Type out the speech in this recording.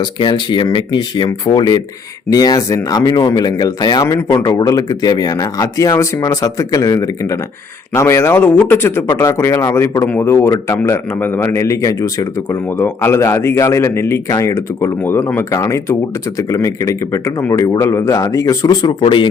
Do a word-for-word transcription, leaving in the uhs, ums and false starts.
Calcium, magnesium, folate, niacin, amino அமிலங்கள், thiamine போன்ற உடலுக்கு தேவையான அத்தியாவசியமான சத்துக்கள் நிறைந்திருக்கின்றன. நாம் ஏதாவது ஊட்டச்சத்து பற்றாக்குறையால் அவதிப்படும் போது ஒரு டம்ளர் நம்ம இந்த மாதிரி நெல்லிக்காய் ஜூஸ் எடுத்துக்கொள்ளும் போதோ அல்லது அதிகாலையில் நெல்லிக்காய் எடுத்துக்கொள்ளும் போதோ நமக்கு அனைத்து ஊட்டச்சத்துக்களுமே கிடைக்கப்பெற்று நம்மளுடைய உடல் வந்து அதிக சுறுசுறுப்போடு.